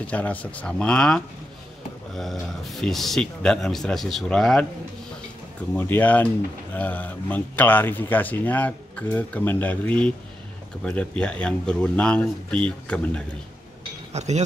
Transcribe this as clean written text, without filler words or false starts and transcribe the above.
Secara seksama, fisik dan administrasi surat, kemudian mengklarifikasinya ke Kemendagri, kepada pihak yang berwenang di Kemendagri. Artinya.